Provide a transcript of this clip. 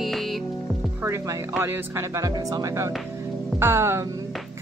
Part of my audio is kind of bad, I'm doing this on my phone.